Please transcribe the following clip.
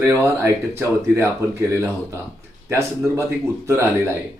व्यवहार आयटकच्या वतीने आपण केलेला होता, त्या संदर्भात एक उत्तर आलेलं आहे.